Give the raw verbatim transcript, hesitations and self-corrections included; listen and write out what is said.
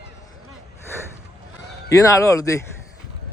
ये ना हळूहळू दे.